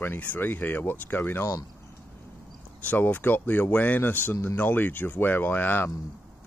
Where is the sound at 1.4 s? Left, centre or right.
Left.